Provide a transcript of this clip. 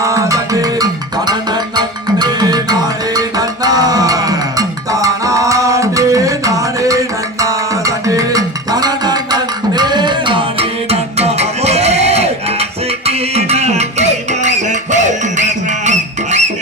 தனே தனநன்னே நானே நன்னா தானானே நானே நன்னா தனே தனநன்னே நானே நன்னா. காசுக்கு நான்.